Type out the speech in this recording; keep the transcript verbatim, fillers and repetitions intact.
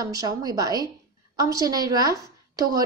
Sáu mươi bảy. Ông Sidney Rath thuộc Hội.